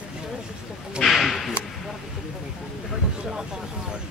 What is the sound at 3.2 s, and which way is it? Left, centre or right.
Speech, centre.